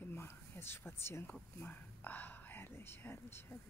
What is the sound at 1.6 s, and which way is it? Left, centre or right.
Speech, left.